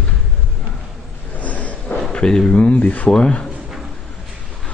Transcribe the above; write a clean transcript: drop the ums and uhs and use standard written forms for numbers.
Pretty room before.